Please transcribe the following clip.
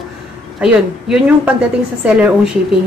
Ayun, yun yung pagdating sa seller own shipping.